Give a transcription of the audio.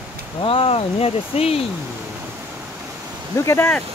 Wow, near the sea. Look at that.